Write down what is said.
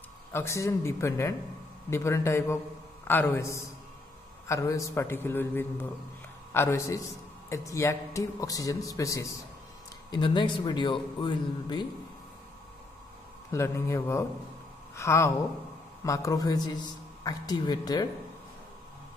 Oxygen dependent, different type of ROS particle will be involved. ROS is a reactive oxygen species. In the next video, we will be learning about how macrophage is activated.